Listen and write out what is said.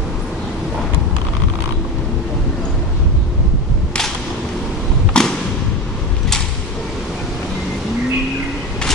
(no speech)